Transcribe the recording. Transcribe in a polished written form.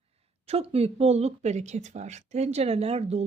Çok büyük bolluk bereket var. Tencereler dolu.